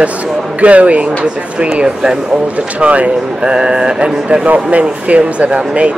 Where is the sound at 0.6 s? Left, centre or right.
Right.